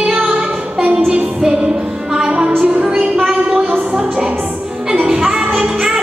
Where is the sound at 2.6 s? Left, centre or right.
Right.